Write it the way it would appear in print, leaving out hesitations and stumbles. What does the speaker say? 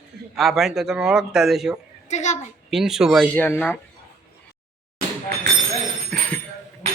આ ભાઈ તો તમે ઓળખતા જ હશો, પિન્સુભાઈ છે આનું નામ.